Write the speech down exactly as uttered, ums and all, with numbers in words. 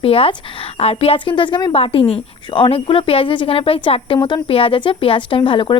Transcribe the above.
পেঁয়াজ। আর পেঁয়াজ কিন্তু আজকে আমি বাটিনি, অনেকগুলো পেঁয়াজ আছে, এখানে প্রায় চারটে মতন পেঁয়াজ আছে। পেঁয়াজটা আমি ভালো করে।